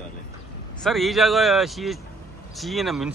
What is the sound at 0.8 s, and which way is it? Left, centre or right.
Speech, centre.